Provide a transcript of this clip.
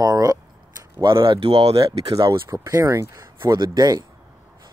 Up. Why did I do all that? Because I was preparing for the day.